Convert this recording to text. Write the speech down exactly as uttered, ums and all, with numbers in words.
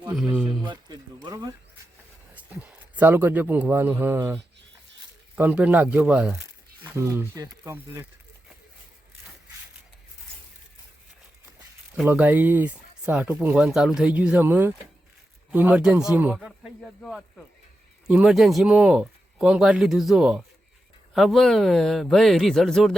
હમ. શરૂઆત કરી દઉં, બરોબર? ચાલુ કરજો પૂંખવાનું. હા, કમ્પ્લીટ નાખજો પાછા. હમ. છે કમ્પ્લીટ. ચલો ગાઈસ, સાટું પૂંખવાનું ચાલુ થઈ ગયું છે અમે ઇમરજન્સીમાં. વગર થઈ ગયા જો આજ તો. ઇમરજન્સીમાં કોમ કાઢી લીધું જો. હા ભાઈ, રિઝલ્ટ જોરદાર.